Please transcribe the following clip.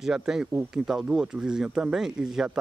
Já tem o quintal do outro vizinho também e já está.